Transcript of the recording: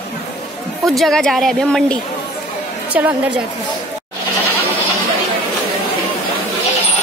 उस जगह जा रहे हैं अभी हम मंडी। चलो अंदर जाते हैं।